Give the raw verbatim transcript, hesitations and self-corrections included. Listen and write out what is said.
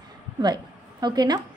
Y. ఓకేనా?